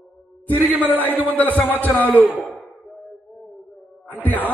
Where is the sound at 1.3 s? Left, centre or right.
Left.